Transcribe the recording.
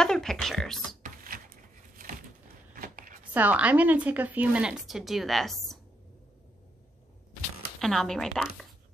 Other pictures. So I'm going to take a few minutes to do this, and I'll be right back.